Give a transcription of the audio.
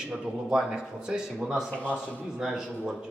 До глобальних процесів, вона сама собі, знаєш, говорить.